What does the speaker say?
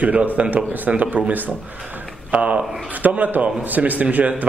Likvidovat tento průmysl. A v tomhletom si myslím, že